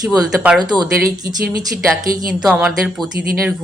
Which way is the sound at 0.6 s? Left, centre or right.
Right.